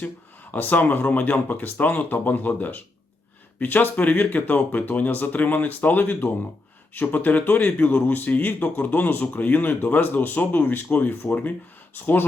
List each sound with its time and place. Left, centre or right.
0.5 s speech: left